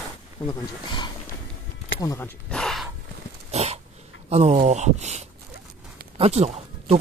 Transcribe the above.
こんな感じ。こんな感じ。なんつうの、ど